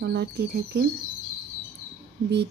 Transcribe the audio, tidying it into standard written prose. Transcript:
তলত কি থাকিল? বি।